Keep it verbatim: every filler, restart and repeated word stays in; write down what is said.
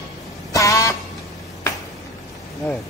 Evet.